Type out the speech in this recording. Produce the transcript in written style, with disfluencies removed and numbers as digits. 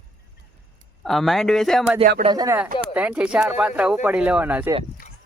આ માંડવી છે, એમાંથી આપણે છે ને 3 થી 4 પાથરા ઉપાડી લેવાના છે.